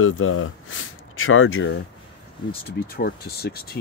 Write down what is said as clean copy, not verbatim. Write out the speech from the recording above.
The charger needs to be torqued to 16.